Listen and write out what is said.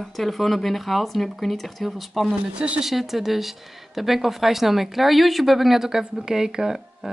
Telefoon al binnengehaald. Nu heb ik er niet echt heel veel spannende tussen zitten. Dus daar ben ik wel vrij snel mee klaar. YouTube heb ik net ook even bekeken.